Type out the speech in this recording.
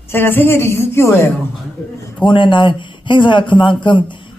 제가 생일이 6.25예요. 보훈의 날 행사가 그만큼.